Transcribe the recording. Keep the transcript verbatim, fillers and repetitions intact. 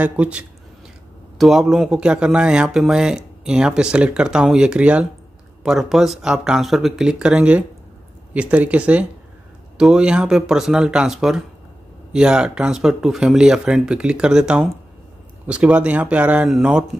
है कुछ। तो आप लोगों को क्या करना है, यहाँ पे मैं यहाँ पे सेलेक्ट करता हूँ एक रियाल। पर्पज़ आप ट्रांसफ़र पे क्लिक करेंगे इस तरीके से। तो यहाँ पे पर्सनल ट्रांसफ़र या transfer to family या फ्रेंड पे क्लिक कर देता हूँ। उसके बाद यहाँ पे आ रहा है नॉट।